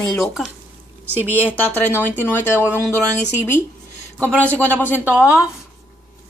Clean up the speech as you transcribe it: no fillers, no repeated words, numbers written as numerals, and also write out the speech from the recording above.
Ni loca. CVS está a $3.99, te devuelven $1 en ECB. Compra un 50% off.